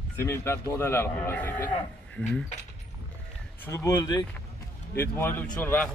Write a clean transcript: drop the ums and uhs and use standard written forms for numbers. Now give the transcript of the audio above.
Semental dodalari xullas aka. Tushirib bo'ldik. E'tiboringiz uchun rahmat.